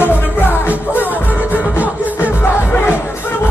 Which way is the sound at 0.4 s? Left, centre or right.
Left.